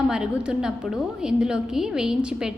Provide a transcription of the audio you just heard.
మరుగుతున్నప్పుడు ఇందులోకి వేయించి